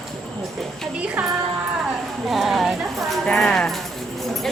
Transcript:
สวัสดีค่ะ จ้า